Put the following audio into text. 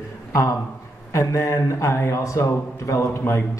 And then I also developed my